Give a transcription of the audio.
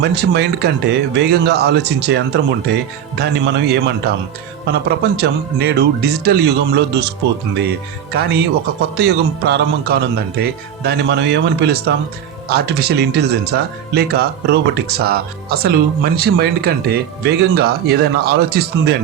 మనిషి మైండ్ కంటే వేగంగా ఆలోచించే యంత్రం ఉంటే దాన్ని మనం ఏమంటాం? మన ప్రపంచం నేడు డిజిటల్ యుగంలో దూసుకుపోతుంది. కానీ ఒక కొత్త యుగం ప్రారంభం కానుందంటే దాన్ని మనం ఏమని పిలుస్తాం? ఆర్టిఫిషియల్ ఇంటెలిజెన్సా లేక రోబోటిక్సా? అసలు మనిషి మైండ్ కంటే వేగంగా ఏదైనా ఆలోచిస్తుంది.